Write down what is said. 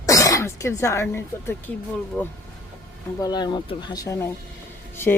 আজকের জার্নির কথা কি বলবো, বলার মতো ভাষা নাই। সে।